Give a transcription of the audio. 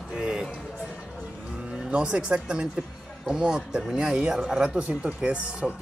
No sé exactamente cómo terminé ahí. A rato siento que es